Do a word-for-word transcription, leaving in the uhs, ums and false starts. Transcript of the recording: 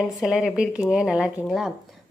Friends, எல்லோரும் எப்படி இருக்கீங்க? நல்லா இருக்கீங்களா?